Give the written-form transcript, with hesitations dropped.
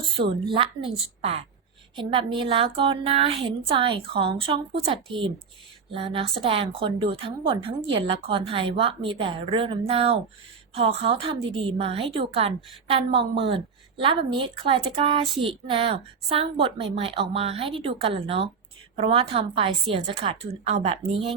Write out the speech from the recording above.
0 และ 1.8 เห็นแบบนี้แล้วก็น่าเห็นใจของช่องผู้จัดทีม และนักแสดงคนดูทั้งบ่นทั้งเหยียดละครไทยว่ามีแต่เรื่องน้ำเน่า พอเขาทำดีๆมาให้ดูกันดันมองเมิน และแบบนี้ใครจะกล้าฉีกแนว สร้างบทใหม่ๆออกมาให้ได้ดูกันล่ะเนาะ เพราะว่าทำไปเสี่ยงจะขาดทุนเอาแบบนี้